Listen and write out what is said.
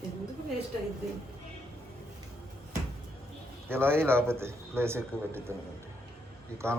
ఎందుకు వేస్ట్ అయింది? ఇలా లేకపోతే ప్లేస్ ఎక్కువ పెట్టిద్దాను ఈ కాన్.